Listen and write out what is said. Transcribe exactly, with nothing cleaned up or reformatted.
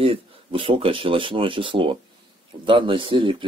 Высокое щелочное число. В данной серии, к